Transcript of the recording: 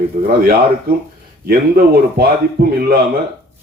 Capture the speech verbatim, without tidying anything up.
இருக்கிறோம். அது யாருக்கும் எந்த ஒரு பாதிப்பும் இல்லாம.